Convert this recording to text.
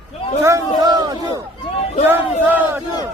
전사주! 전사주!